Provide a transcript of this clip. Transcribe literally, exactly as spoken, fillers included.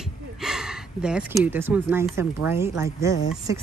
That's cute. This one's nice and bright like this. Six.